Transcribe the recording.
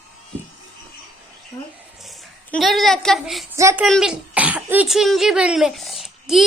Dur bir dakika. Zaten bir üçüncü bölüme.